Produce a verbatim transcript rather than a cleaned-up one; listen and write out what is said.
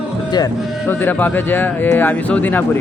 বুঝছেন? সৌদিরা পাবে যে আমি সৌদি নাগরিক।